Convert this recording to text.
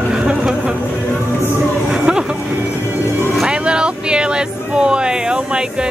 My little fearless boy, oh my goodness.